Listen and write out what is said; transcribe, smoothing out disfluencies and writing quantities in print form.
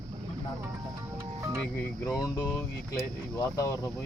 మీకు ఈ గ్రౌండ్, ఈ వాతావరణము.